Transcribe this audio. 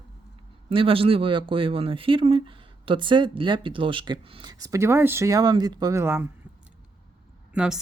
Неважливо, якої воно фірми, то це для підложки. Сподіваюсь, що я вам відповіла. На все.